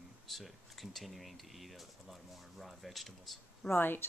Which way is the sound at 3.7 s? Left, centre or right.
Left.